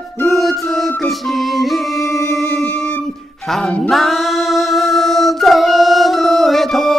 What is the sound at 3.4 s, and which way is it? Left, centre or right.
Music, centre.